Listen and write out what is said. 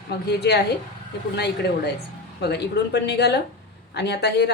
मग हे जे आहे ते पुन्हा इकडे ओढायचं. बघा, इकडून पण निघालं आणि आता हे.